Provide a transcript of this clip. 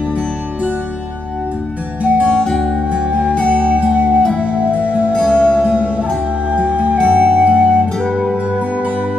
(no speech)